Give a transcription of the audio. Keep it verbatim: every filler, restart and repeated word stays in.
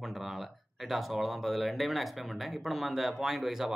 பண்ணுறதுனால, ரைட்டா? ஸோ அவ்வளோதான். இப்போ அதில் ரெண்டையுமே நான் எக்ஸ்பிளைன் பண்ணிட்டேன். இப்போ நம்ம அந்த பாயிண்ட் வைஸாக.